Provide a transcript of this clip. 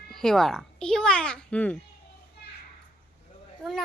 हिवाळा. हिवाळा. हम्म. उन्हाळा.